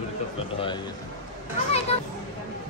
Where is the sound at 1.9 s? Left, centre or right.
Centre.